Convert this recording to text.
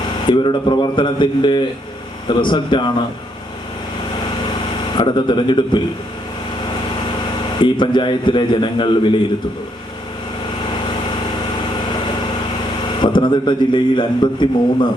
ഇവരുടെ പ്രവർത്തനത്തിന്റെ റിസൾട്ടാണ് അടുത്ത തെരഞ്ഞെടുപ്പിൽ ഈ പഞ്ചായത്തിലെ ജനങ്ങൾ വിലയിരുത്തുന്നത്. പത്തനംതിട്ട ജില്ലയിൽ 53.